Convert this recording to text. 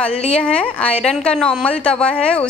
डाल लिया है। आयरन का नॉर्मल तवा है।